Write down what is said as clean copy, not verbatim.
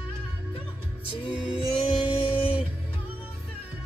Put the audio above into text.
Tu es.